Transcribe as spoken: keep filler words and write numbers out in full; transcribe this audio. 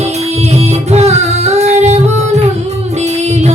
ద్వారము నుండి.